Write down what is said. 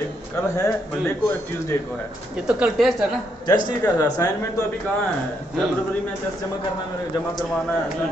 कल है मंडे को, एक ट्यूसडे को है। ये तो कल टेस्ट है ना? टेस्ट ही का असाइनमेंट तो अभी कहाँ है, फरवरी में टेस्ट जमा करना है, मेरे जमा करवाना है।